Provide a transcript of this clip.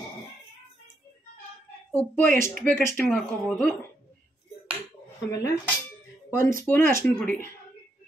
ಉಪ್ಪು ಎಷ್ಟು ಬೇಕಷ್ಟು ನಿಮ್ಗೆ ಹಾಕ್ಕೋಬೋದು. ಆಮೇಲೆ 1 ಸ್ಪೂನು ಅರ್ಶಿನ ಪುಡಿ.